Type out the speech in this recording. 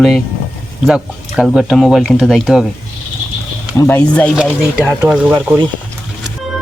যাক, কালকে একটা মোবাইল কিনতে যাইতে হবে। বাইশ যাই, বাইশ যাই, হাঁটোয়া জোগাড় করি।